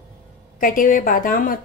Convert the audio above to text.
कटे हुए बादाम और